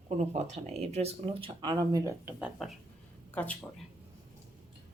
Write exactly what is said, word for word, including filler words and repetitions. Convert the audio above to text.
কোনো কথা নেই। এই ড্রেসগুলো হচ্ছে আরামেরও একটা ব্যাপার কাজ করে।